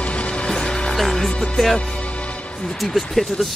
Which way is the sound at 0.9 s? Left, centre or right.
Centre.